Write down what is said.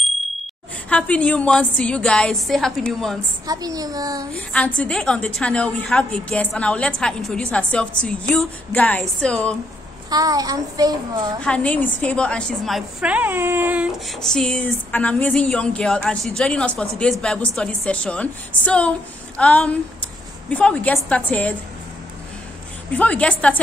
Happy new month to you guys. Say happy new month. Happy new month. And today on the channel we have a guest, and I'll let her introduce herself to you guys. So, hi, I'm Favor. Her name is Favor and she's my friend. She's an amazing young girl and she's joining us for today's Bible study session. So, before we get started,